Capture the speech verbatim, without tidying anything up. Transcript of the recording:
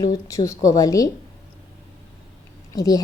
Loose చూసుకోవాలి. ఇది.